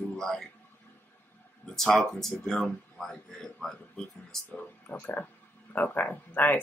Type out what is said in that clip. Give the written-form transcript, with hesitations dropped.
Like the talking to them like that, like the booking and stuff. Okay. Okay. Nice.